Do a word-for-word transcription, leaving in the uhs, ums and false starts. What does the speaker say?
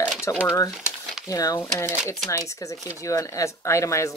to order, you know, and it, it's nice 'cause it gives you an itemized